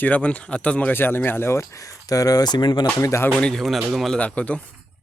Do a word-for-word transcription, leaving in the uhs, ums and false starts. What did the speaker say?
चिरा पण आत्ताच मगाशी आलं मी आल्यावर. तर सिमेंट पण आता मी दहा गोणी घेऊन आलो, तुम्हाला दाखवतो.